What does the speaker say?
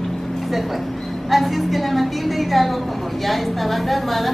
Se fue. Así es que la Matilde Hidalgo, como ya estaba graduada,